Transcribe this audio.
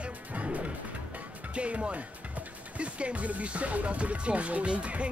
Game on. This game's gonna be settled after the team scores 10.